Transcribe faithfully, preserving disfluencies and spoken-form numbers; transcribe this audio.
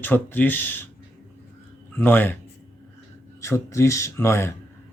ছত্রিশ নয়, ছত্রিশ নয়।